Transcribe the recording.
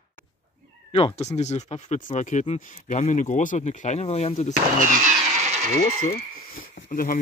Ja, das sind diese Pappspitzenraketen. Wir haben hier eine große und eine kleine Variante. Das ist einmal die große. Und dann haben